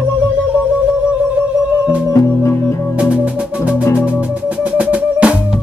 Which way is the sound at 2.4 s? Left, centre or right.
Left.